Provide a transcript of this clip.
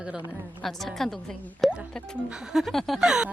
그러는 아주 착한 동생입니다. 베풉니다.